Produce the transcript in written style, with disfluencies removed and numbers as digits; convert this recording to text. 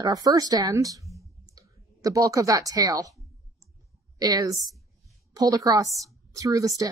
At our first end, the bulk of that tail is pulled across through the stitch.